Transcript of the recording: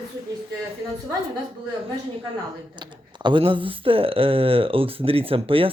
Відсутність фінансування, у нас були обмежені канали інтернету. А ви надасте олександрійцям пояснення?